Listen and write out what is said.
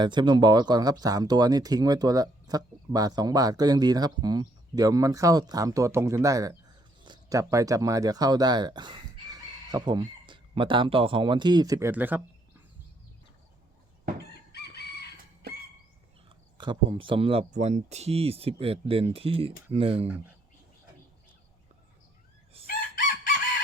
เชฟหนุ่มบอกไว้ก่อนครับ3ตัวนี่ทิ้งไว้ตัวละสักบาท2บาทก็ยังดีนะครับผมเดี๋ยวมันเข้า3ตัวตรงจนได้แหละ จับไปจับมาเดี๋ยวเข้าได้แหละ ครับผมมาตามต่อของวันที่11เลยครับ ครับผมสำหรับวันที่11เด่นที่1